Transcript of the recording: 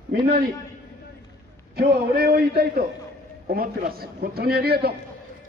みんなに今日はお礼を言いたいと思ってます。本当にありがとう。